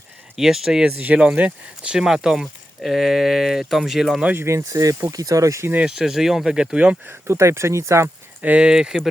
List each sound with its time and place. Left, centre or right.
0.3 s speech: centre
0.9 s speech: right
1.2 s speech: centre
2.8 s speech: centre
4.4 s speech: right
5.4 s speech: right
5.8 s speech: centre
7.1 s speech: right
8.4 s speech: right
8.6 s speech: centre